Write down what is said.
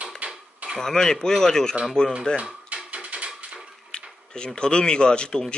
지금 화면이 뿌여가지고 잘 안 보이는데 지금 더듬이가 아직도 움직이고.